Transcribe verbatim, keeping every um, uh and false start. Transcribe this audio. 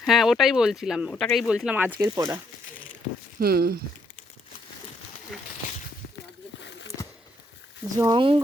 হ্যাঁ, ওটাই বলছিলাম, ওটাকেই বলছিলাম আজকের পড়া। হুম। জঙ্গল।